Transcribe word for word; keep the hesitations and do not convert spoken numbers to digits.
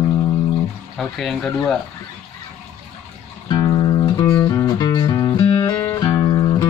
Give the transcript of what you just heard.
Oke, yang kedua.